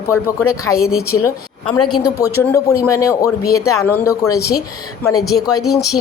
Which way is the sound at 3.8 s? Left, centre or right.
Centre.